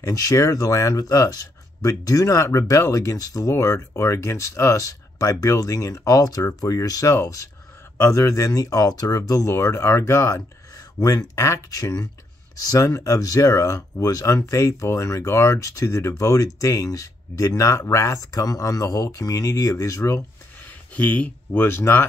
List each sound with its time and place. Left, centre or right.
0.0 s speech: left
3.5 s speech: left
8.0 s speech: left
10.7 s speech: left
12.8 s speech: left
20.5 s a sound: left
21.5 s speech: left